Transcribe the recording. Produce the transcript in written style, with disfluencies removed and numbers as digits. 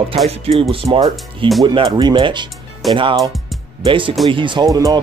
Tyson Fury was smart. He would not rematch, and how basically he's holding all